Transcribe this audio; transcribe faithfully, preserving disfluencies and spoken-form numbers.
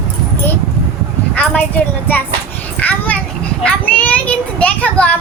Clip আমার জন্য just আমার আপনারা কিন্তু দেখাবো।